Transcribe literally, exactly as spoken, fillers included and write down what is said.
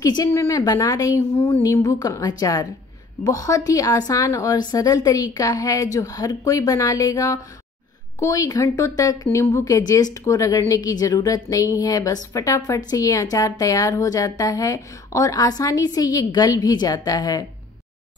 Kitchen में मैं बना रही हूँ नींबू का अचार। बहुत ही आसान और सरल तरीका है जो हर कोई बना लेगा। कोई घंटों तक नींबू के जेस्ट को रगड़ने की ज़रूरत नहीं है, बस फटाफट से ये अचार तैयार हो जाता है और आसानी से ये गल भी जाता है।